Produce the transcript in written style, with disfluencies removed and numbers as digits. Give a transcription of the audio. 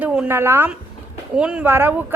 உண்ணலாம். உன் வரவுக்காக.